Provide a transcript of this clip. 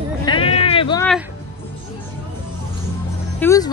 Hey, boy. He was.